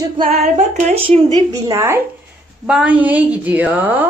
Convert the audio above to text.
Çocuklar bakın şimdi Bilal banyoya gidiyor.